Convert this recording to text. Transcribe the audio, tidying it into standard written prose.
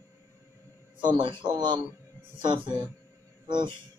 Schowam, przyczepy też.